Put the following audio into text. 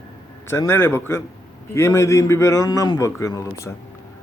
Sen nereye bakıyorsun? Yemediğin biberonuna mı bakıyorsun oğlum sen?